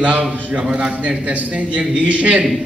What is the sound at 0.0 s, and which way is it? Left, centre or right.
Speech, right.